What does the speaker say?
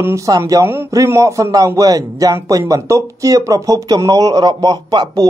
ន្តសាំយ៉ុង ឬម៉កសណ្ដោងវែងយ៉ាងពេញបន្ទប់ជាប្រភពចំណូលរបស់បក្សពួក។